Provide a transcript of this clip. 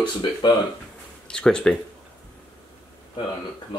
Looks a bit burnt. It's crispy. They don't look.